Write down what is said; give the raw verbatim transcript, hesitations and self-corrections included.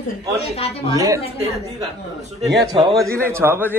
यहाँ छ बजी नै छ बजी।